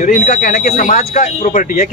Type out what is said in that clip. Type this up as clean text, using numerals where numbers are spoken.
इनका कहना है कि समाज का प्रॉपर्टी है।